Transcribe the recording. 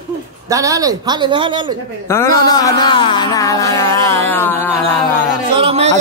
Dale, dale, jale, jale, jale. No, no, no, no, no, no, no, no, no, no. Solo media.